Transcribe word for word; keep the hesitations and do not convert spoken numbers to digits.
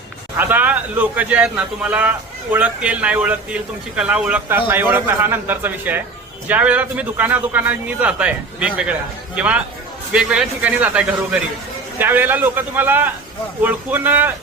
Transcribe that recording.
आता लोक जे आहेत ना, तुम्हाला ओळखतील नाही ओळखतील, तुमची कला ओळखतात नाही ओळखतात, हा नंतरचा विषय आहे. ज्या वेळेला तुम्ही दुकाना दुकानांनी जाताय वेगवेगळ्या किंवा वेगवेगळ्या ठिकाणी जाताय घरोघरी, त्यावेळेला लोक तुम्हाला ओळखून.